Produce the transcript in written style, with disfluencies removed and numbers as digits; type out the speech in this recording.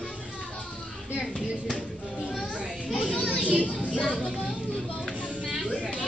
There, there's your.